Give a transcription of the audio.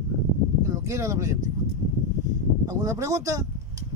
En lo que era la playa antigua. ¿Alguna pregunta?